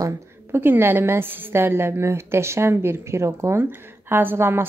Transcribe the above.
Bu günləri mən sizlərlə möhtəşəm bir piroqun hazırlamasını